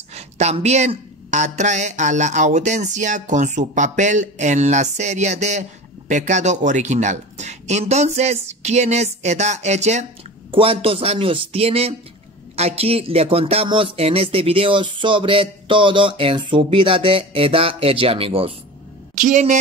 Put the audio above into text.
También atrae a la audiencia con su papel en la serie de Pecado Original. Entonces, ¿quién es Eda Ece? ¿Cuántos años tiene? Aquí le contamos en este video sobre todo en su vida de Eda Ece, amigos. ¿Quién